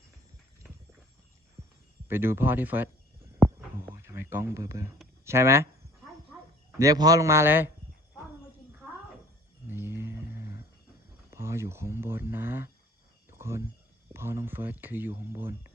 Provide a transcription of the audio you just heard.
ไปดูพ่อที่เฟิร์สโอ้โหทำไมกล้องเบลอๆใช่ไหม ใช่ใช่ เรียกพ่อลงมาเลย พ่อลงมากินข้าว เนี่ยพ่ออยู่ข้างบนนะ ทุกคนพ่อน้องเฟิร์สคืออยู่ข้างบน